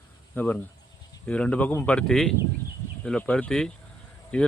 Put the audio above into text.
இந்த பாருங்கள், இது ரெண்டு பக்கமும் பருத்தி, இதில் பருத்தி.